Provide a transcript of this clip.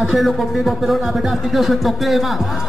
Hacerlo conmigo, pero la verdad es que yo soy tu crema.